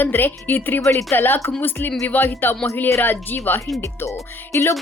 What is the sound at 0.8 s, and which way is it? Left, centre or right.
Speech, left.